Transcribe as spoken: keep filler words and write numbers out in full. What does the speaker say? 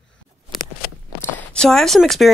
So I have some experience.